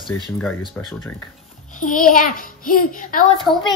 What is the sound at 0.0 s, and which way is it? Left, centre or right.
Speech, centre.